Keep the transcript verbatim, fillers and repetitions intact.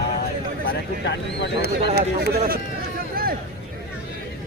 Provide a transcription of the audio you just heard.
Barrackpore turning point.